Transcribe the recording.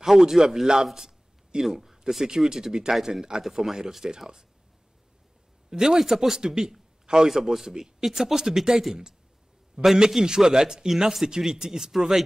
How would you have loved, the security to be tightened at the former head of State House? The way it's supposed to be. How is it supposed to be? It's supposed to be tightened by making sure that enough security is provided.